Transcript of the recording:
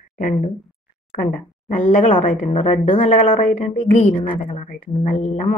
രണ്ടും കണ്ട നല്ല കളറായിട്ടുണ്ട്. റെഡും നല്ല കളറായിട്ടുണ്ട്, ഗ്രീനും നല്ല കളറായിട്ടുണ്ട്. നല്ല.